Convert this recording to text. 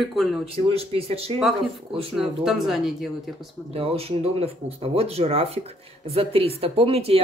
Прикольно очень. Всего лишь 50 шиллингов. Пахнет вкусно. В Танзании делают, я посмотрела. Да, очень удобно, вкусно. Вот жирафик за 300. Помните, я